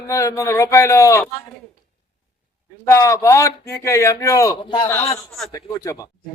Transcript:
800 రూపాయలు. జిందాబాద్ పీకేఎంయు. దగ్గరికి వచ్చామా.